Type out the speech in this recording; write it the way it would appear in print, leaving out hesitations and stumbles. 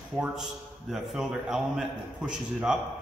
Supports the filter element that pushes it up.